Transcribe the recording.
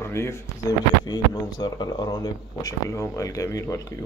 الريف زي ما شايفين منظر الأرانب وشكلهم الجميل وال cute.